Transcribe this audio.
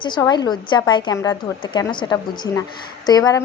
সবাই লজ্জা পায় ক্যামেরা ধরতে, কেন সেটা বুঝি না। তো এবার আমি।